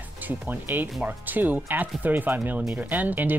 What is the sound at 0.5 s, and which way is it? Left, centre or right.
Speech, right.